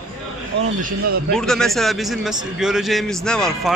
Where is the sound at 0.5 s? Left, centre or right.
Right.